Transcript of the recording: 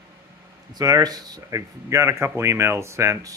So I've got a couple emails sent.